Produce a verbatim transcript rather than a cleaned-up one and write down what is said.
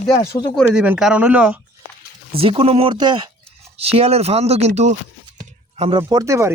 দেওয়ার সুযোগ করে দিবেন, কারণ হলো যে কোনো মুহূর্তে শিয়ালের ফান্দ কিন্তু আমরা পড়তে পারি।